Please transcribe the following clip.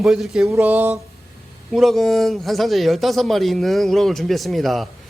보여드릴게요. 우럭. 우럭은 한 상자에 15마리 있는 우럭을 준비했습니다.